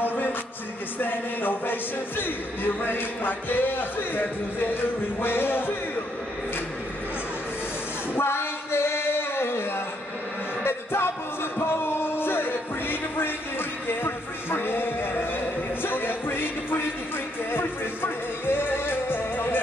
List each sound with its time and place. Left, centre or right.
0.0 s music: left
0.9 s speech: left
8.1 s a sound: left
10.6 s music: left